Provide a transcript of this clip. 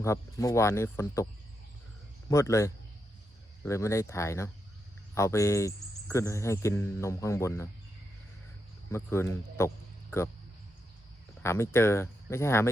ครับเมื่อวานนี้ฝนตก มืดเลย เลยไม่ได้ถ่ายเนาะ เอาไปขึ้นให้กินนมข้างบนนะ เมื่อคืนตกเกือบ หาไม่เจอ ไม่ใช่หาไม่